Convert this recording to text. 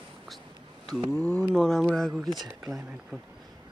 कस्तो नराम्रो आएको कि छ क्लाइमेट पनि।